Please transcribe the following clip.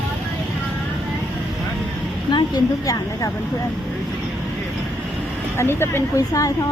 น่ากินทุกอย่างเลยค่ะเพื่อนๆ อันนี้จะเป็นกุยช่ายทอด